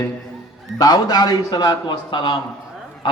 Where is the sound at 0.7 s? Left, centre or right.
Left.